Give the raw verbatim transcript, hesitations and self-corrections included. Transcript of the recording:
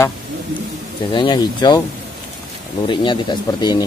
Biasanya hijau, luriknya tidak seperti ini.